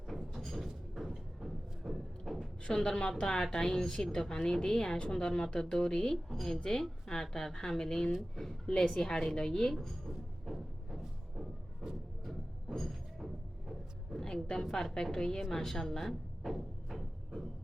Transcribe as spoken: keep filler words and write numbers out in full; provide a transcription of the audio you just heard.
সুন্দর মতো আটা ইন সিদ্ধ পানি দিই আর সুন্দর মতো দড়ি, এই যে আটার হামেলিন লেসি হাড়ি লইয়ে একদম পারফেক্ট হইয়ে মাশাল্লাহ।